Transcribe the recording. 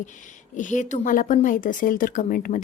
हे तुम्हाला पण माहीत असेल तर कमेंटमध्ये.